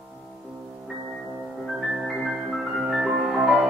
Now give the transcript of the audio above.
(no speech)